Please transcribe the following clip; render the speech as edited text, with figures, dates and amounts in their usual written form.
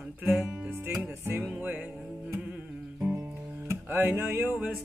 Play the string the same way. I know you will.